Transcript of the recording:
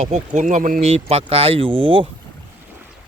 พวกคุณว่ามันมีปลากายอยู่